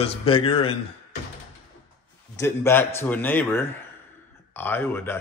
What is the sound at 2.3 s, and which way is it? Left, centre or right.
A man's voice, centre.